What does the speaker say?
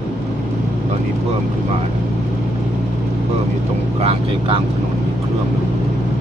ตอนนี้เพิ่มขึ้นมา เพิ่มอยู่ตรงกลางใจกลางถนนอีกเครื่องหนึ่ง